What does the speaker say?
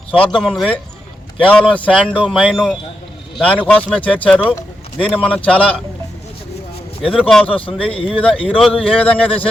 స్వార్థం ఉన్నది. కేవలం శాండు మైను దానికోసమే చేర్చారు. దీన్ని మనం చాలా ఎదుర్కోవాల్సి వస్తుంది. ఈరోజు ఏ విధంగా అయితే.